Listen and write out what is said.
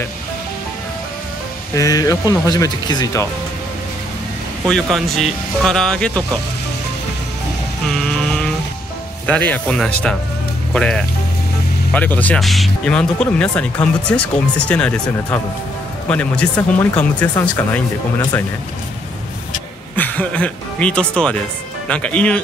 こんなん初めて気づいた。こういう感じ。唐揚げとか。誰やこんなんしたん。これ悪いことしな。今のところ皆さんに乾物屋しかお見せしてないですよね、多分。まあね、もう実際ほんまに乾物屋さんしかないんでごめんなさいね。ミートストアです。なんか犬。